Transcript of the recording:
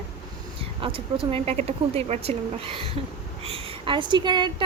আচ্ছা, প্রথমে আমি প্যাকেটটা খুলতেই পারছিলাম না। আর স্টিকারটা।